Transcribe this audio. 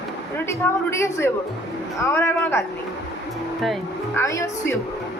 রুটি খাবো, রুটি খেয়ে শুয়ে পড়বো, আমার আর কোনো কাজ নেই। তাই? আমিও শুয়ে পড়বো।